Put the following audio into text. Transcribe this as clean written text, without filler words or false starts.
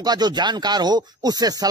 का जो जानकार हो उससे।